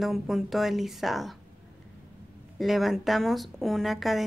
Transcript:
Un punto deslizado. Levantamos una cadena.